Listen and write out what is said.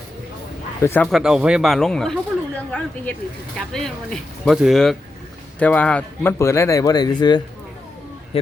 ไปซับคัดเอาพยาบาลลงน่ะ เขาก็รู้เรื่องว่ามันไปเฮ็ดนี่ถูกจับเลยวันนี้ บ่ถือแต่ว่ามันเปิดรายได้บ่ได้ซื่อๆ